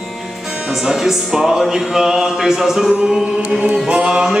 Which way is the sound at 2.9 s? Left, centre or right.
Centre.